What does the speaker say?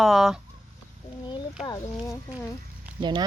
ตรงนี้หรือเปล่าตรงนี้ใช่ไหม เดี๋ยวนะ